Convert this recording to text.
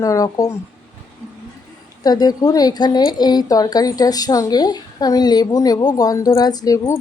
রকম। তা দেখুন, এখানে এই তরকারিটার সঙ্গে আমি লেবু নেব, গন্ধরাজ লেবু।